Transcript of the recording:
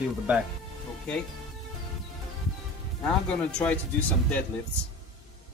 Feel the back. Okay. Now I'm gonna try to do some deadlifts.